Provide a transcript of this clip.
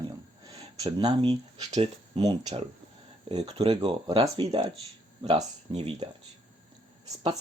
Przed nami szczyt Muncel, którego raz widać, raz nie widać. Spacer.